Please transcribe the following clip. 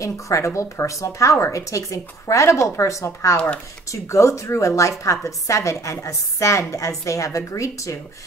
Incredible personal power. It takes incredible personal power to go through a life path of 7 and ascend as they have agreed to.